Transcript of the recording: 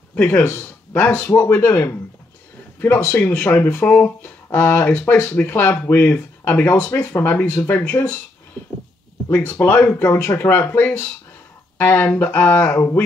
Because that's what we're doing. If you've not seen the show before, it's basically collab with Abby Goldsmith from Abby's Adventures. Links below, go and check her out, please. And we